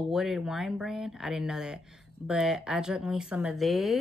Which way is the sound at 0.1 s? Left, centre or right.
Centre.